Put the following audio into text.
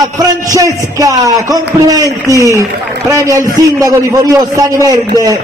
Francesca, complimenti, premia il sindaco di Forio Stani Verde.